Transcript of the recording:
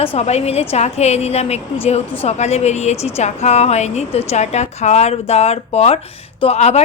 সবাই মিলে চা খেয়ে নিলাম একটু, যেহেতু সকালে বেরিয়েছি চা খাওয়া হয়নি। তো চাটা খাওয়ার দাওয়ার পর তো আবার।